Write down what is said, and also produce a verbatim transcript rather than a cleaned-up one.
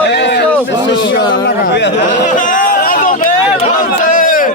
উনিশশো।